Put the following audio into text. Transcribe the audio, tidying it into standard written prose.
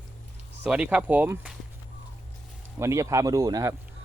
สวัสดีครับผม วันนี้จะพามาดูนะครับ